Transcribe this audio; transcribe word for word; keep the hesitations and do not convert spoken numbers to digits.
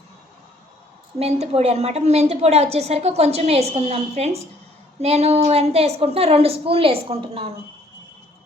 మెంతి పొడి అనమాట. మెంతి పొడి వచ్చేసరికి కొంచెం వేసుకుందాం ఫ్రెండ్స్. నేను ఎంత వేసుకుంటున్నా, రెండు స్పూన్లు వేసుకుంటున్నాను.